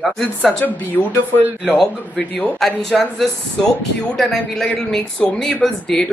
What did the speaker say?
It's such a beautiful vlog video and Ishaan's just so cute and I feel like it'll make so many people's day to